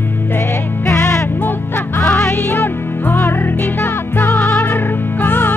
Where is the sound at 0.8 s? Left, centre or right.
Left.